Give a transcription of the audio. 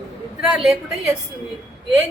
నిద్ర లేకుండా చేస్తుంది. ఏం.